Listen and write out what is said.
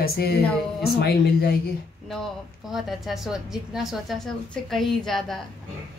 ऐसे स्माइल मिल जाएगी? नो, बहुत अच्छा। जितना सोचा था उससे कहीं ज़्यादा।